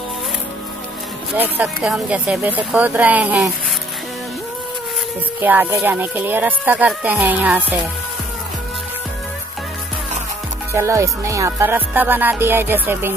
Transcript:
देख सकते हो हम जेसीबी से खोद रहे हैं। इसके आगे जाने के लिए रास्ता करते हैं यहाँ से। चलो इसने यहाँ पर रास्ता बना दिया है जेसीबी।